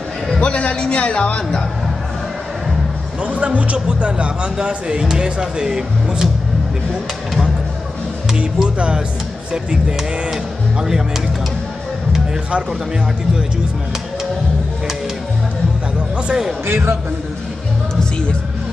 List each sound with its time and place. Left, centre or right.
0.4 s a man's voice: left
3.3 s speech: right; by 6.3 s centre
8.4 s speech: right
16.6 s speech: right